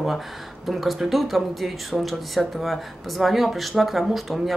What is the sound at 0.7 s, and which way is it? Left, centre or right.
Speech, centre.